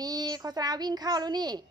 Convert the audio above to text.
มีโฆษณาวิ่งเข้าแล้วนี่